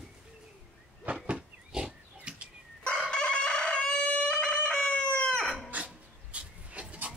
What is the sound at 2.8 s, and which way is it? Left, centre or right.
Chicken, left.